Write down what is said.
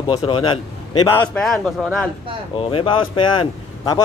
Boss Ronald. May bawas pa yan, Boss Ronald. Oh, may bawas pa yan. Tapos,